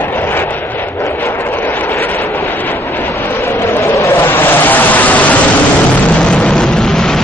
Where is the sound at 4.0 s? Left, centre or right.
Left.